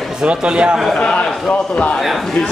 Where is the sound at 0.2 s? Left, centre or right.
Right.